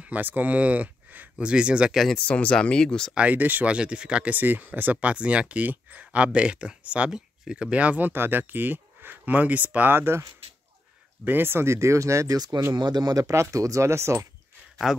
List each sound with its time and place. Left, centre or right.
0.0 s speech: right
2.1 s speech: centre
3.2 s speech: right
11.2 s speech: right
12.7 s speech: right
14.9 s speech: centre